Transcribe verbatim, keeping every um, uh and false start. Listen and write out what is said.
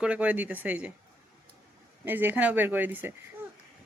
করে করে দিতেছে। এই যে এই যে এখানেও বের করে দিছে।